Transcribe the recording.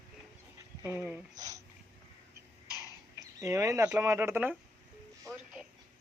ఏమైంది అట్లా మాట్లాడుతున్నా? ఊరికే.